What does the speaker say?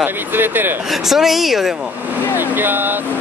見つめてる。それいいよ、でも。いきます。